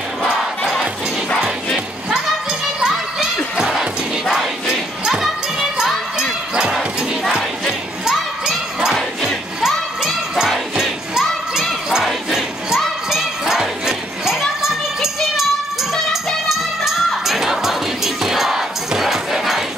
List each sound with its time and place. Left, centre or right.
3.5 s music: centre
6.5 s a sound: centre
8.0 s crowd: centre
8.9 s crowd: centre
9.6 s music: centre
10.5 s crowd: centre
14.6 s music: centre